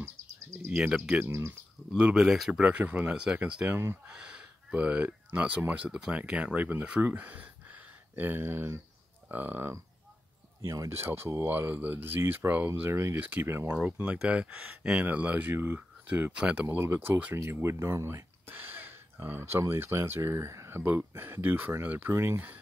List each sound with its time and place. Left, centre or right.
0.0 s bird: right
0.7 s speech: centre
1.2 s speech: right
2.0 s speech: centre
2.5 s speech: centre
3.7 s speech: right
4.1 s speech: centre
10.6 s speech: right
10.9 s speech: right
12.9 s speech: right
13.2 s speech: right
16.1 s speech: centre
16.6 s speech: right